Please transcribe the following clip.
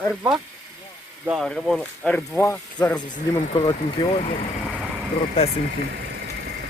R2? Да, Равон R2. Зараз знімемо коротенький огляд. Коротесенький.